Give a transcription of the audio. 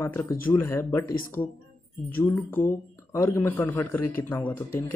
मात्रक जूल है, बट इसको जूल को अर्ग में कन्वर्ट करके कितना होगा, तो 10 के।